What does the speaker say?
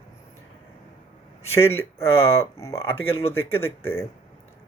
সেই আর্টিকেলগুলো দেখতে দেখতে।